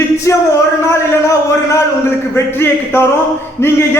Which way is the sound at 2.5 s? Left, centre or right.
Left.